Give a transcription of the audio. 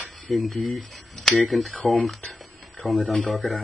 in die Gegend kommt, kann er dann da